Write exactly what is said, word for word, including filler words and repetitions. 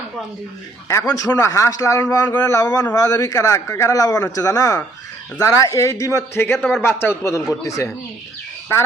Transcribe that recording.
এখন শোনো, হাঁস লালন পালন করে লাভবান হওয়া যাবে কারা কারা লাভবান হচ্ছে জানো? যারা এই ডিমের থেকে তোমার বাচ্চা উৎপাদন করতেছে। তারা।